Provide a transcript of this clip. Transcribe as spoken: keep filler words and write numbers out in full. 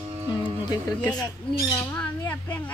Mm, yo creo que sí. Mi mamá, mira, pen.